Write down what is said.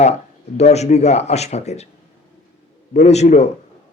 10 বিঘা আশফাকের। বলেছিল।